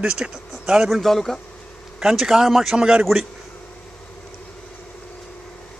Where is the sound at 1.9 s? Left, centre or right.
Centre.